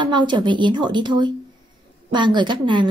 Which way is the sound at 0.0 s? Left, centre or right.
Centre.